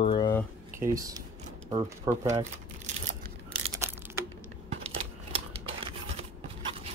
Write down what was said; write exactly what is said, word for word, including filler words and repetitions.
Uh, case or per pack.